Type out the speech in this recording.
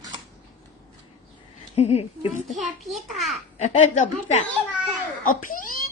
มันแค่พิษอ่ะ เอาพิซซ่าเอาพี